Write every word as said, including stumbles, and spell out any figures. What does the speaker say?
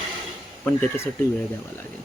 पण त्याच्यासाठी वेळ द्यावा लागेल.